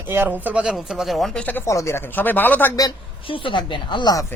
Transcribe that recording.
AR wholesale বাজার, wholesale বাজার one পেজটাকে ফলো দিয়ে রাখেন। সবাই ভালো থাকবেন, সুস্থ থাকবেন। আল্লাহ হাফেজ।